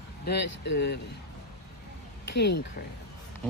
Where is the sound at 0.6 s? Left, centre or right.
Left.